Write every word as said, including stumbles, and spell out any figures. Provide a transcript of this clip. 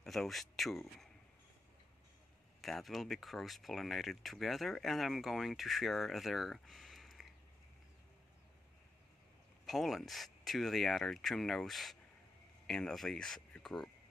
Those two that will be cross-pollinated together, and I'm going to share their pollens to the other gymnos in this group.